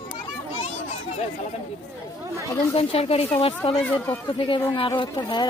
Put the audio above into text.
আজমখান সরকারি কমার্স কলেজের পক্ষ থেকে এবং আরও একটা ভাইয়ের।